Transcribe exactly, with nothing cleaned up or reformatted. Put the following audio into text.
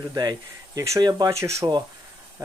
Людей. Якщо я бачу, що